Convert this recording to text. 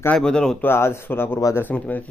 काय बदल होतो आज सोलापूर बाजार समितीमध्ये?